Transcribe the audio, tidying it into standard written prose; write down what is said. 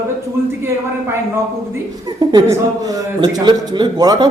চুল থেকে একেবারে পায়ের নখ অবধি সব। মানে চুলের গোড়াটাও।